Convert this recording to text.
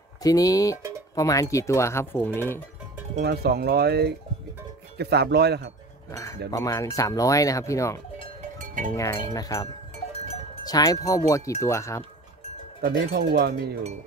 ทีนี้ประมาณกี่ตัวครับฝูงนี้ ประมาณ200เกือบ300แล้วครับ เดี๋ยว ประมาณ 300 นะครับพี่น้องง่ายๆนะครับ ใช้พ่อวัวกี่ตัวครับ ตอนนี้พ่อวัวมีอยู่